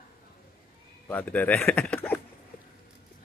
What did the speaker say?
பார்த்துட்டாரு.